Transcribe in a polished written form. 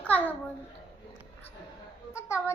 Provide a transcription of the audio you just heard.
কথা বলবো।